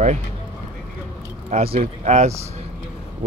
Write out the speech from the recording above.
Right? As.